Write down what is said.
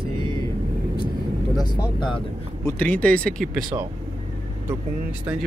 Toda asfaltada. O 30 é esse aqui, pessoal. Tô com um stand.